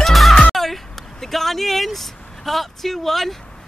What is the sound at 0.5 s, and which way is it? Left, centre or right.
Vehicle, centre.